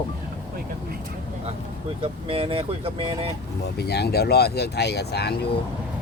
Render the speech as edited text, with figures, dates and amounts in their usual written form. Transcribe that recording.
คุยกับแม่แน่คุยกับแม่แน่ บ่เป็นหยังเดี๋ยวรอเครื่องไทยกับสารอยู่